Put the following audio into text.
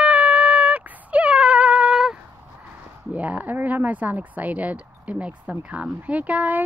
Yeah! Yeah, every time I sound excited, it makes them come. Hey guys.